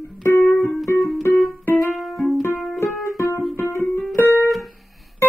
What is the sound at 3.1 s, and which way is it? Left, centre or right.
Music, left.